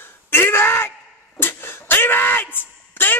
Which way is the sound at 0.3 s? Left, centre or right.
Left.